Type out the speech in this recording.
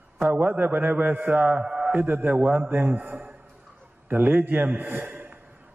But what the Venerable Sir is the one thing diligence.